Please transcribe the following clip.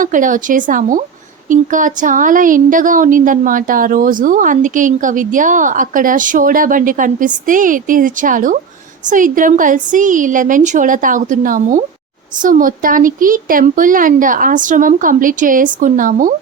అక్కడ వచ్చేసాము. ఇంకా చాలా ఎండగా ఉన్నిందనమాట ఆ రోజు. అందుకే ఇంకా విద్య అక్కడ సోడా బండి కనిపిస్తే తీసిచ్చాడు. సో ఇద్దరం కలిసి లెమన్ సోడా తాగుతున్నాము. సో మొత్తానికి టెంపుల్ అండ్ ఆశ్రమం కంప్లీట్ చేసుకున్నాము.